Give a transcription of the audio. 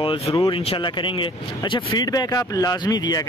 ज़रूर इंशाल्लाह करेंगे। अच्छा, फीडबैक आप लाजमी दिया।